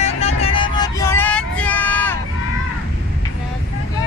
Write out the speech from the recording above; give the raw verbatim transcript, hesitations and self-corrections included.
¡No queremos violencia!